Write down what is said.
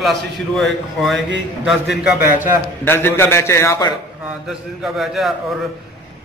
Classes शुरू होएगी, 10 दिन का बैच है। 10 दिन का बैच है यहाँ पर। हाँ, 10 दिन का बैच है और।